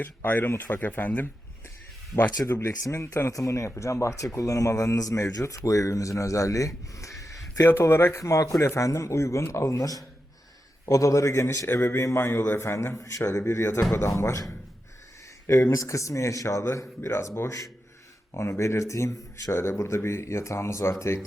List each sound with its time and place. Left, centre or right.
0.0 s speech: left
2.4 s speech: left
7.7 s a man's voice: left
8.2 s a man's voice: left
15.4 s a man's voice: left